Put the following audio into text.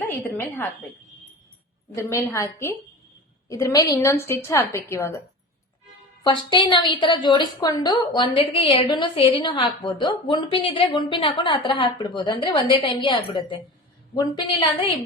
ಇದ್ರ ಮೇಲೆ ಹಾಕ್ಬೇಕು. ಇದ್ರ ಮೇಲೆ ಹಾಕಿ ಇದ್ರ ಮೇಲೆ ಇನ್ನೊಂದು ಸ್ಟಿಚ್ ಹಾಕ್ಬೇಕು. ಇವಾಗ ಫಸ್ಟೇ ನಾವು ಈ ತರ ಜೋಡಿಸ್ಕೊಂಡು ಒಂದೇಟ್ಗೆ ಎರಡನ್ನೂ ಸೇರಿನೂ ಹಾಕ್ಬೋದು. ಗುಂಡ್ಪಿನ್ ಇದ್ರೆ ಗುಂಡ್ಪಿನ್ ಹಾಕೊಂಡು ಆ ತರ ಹಾಕ್ಬಿಡ್ಬೋದು. ಅಂದ್ರೆ ಒಂದೇ ಟೈಮ್ಗೆ ಆಗ್ಬಿಡುತ್ತೆ. ಗುಂಡ್ಪಿನ್ ಇಲ್ಲ ಅಂದ್ರೆ.